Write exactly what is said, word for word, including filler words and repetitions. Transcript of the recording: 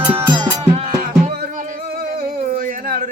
ఏనాడు.